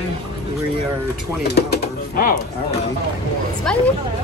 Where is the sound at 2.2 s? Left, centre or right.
Left.